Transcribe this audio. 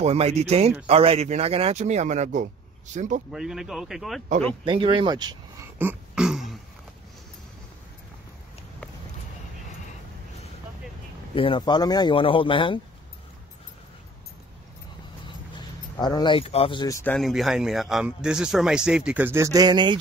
Am I detained? All right, if you're not going to answer me, I'm going to go. Simple. Where are you going to go? Okay, go ahead. Okay, thank you very much. You're going to follow me? You want to hold my hand? I don't like officers standing behind me. This is for my safety because this day and age,